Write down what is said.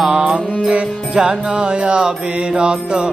অঙ্গে যেন অবিরত।